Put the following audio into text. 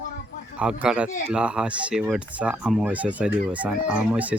आखाडातला हा शेवटचा अमावस्याचा दिवस आणि अमावस्या.